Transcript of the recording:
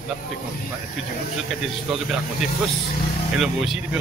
La, pe kont tou dimoun, zot kalite zistwar zot pe rakonte fos. E lom osi, li pe